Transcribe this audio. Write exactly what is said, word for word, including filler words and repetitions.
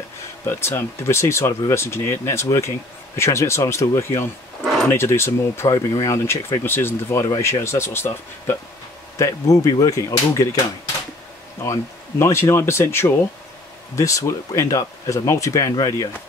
But um, the receive side of reverse engineered, and that's working. The transmit side I'm still working on. I need to do some more probing around and check frequencies and divider ratios, that sort of stuff. But that will be working. I will get it going. I'm ninety-nine percent sure this will end up as a multi-band radio.